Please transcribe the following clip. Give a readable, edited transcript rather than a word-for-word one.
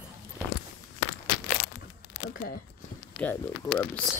Okay. Got little grubs.